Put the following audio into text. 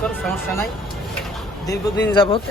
সমস্যা নাই, দীর্ঘদিন যাবত।